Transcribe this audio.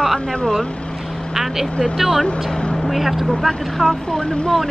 On their own, and if they don't, we have to go back at 4:30 in the morning.